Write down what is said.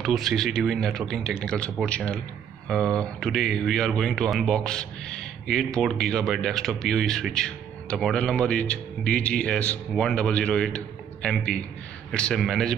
To CCTV Networking Technical Support Channel. Today we are going to unbox 8-port Gigabyte desktop PoE switch. The model number is DGS1008MP. It's a